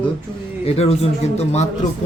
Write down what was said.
এটার ওজন কিন্তু মাত্র।